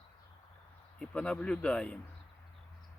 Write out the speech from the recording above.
И понаблюдаем.